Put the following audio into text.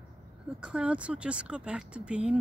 The clouds will just go back to being